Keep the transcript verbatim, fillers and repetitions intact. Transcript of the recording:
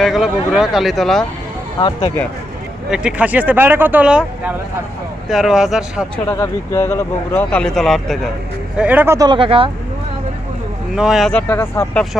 হয়ে গেল বগুড়া কালীতলা হাট থেকে। একটি খাসি আসতে বাইরে কত হলো? তেরো হাজার সাতশো টাকা বিক্রি হয়ে গেল বগুড়া কালীতলা হাট থেকে। এটা কত হলো কাকা? নয় হাজার টাকা সাপ টাপ।